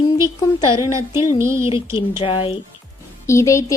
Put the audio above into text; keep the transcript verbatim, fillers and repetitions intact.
சிந்திக்கும் தருணத்தில் நீ இருக்கின்றாய். இதை.